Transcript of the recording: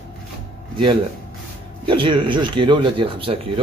ديال 2 كيلو ولا ديال 5 كيلو.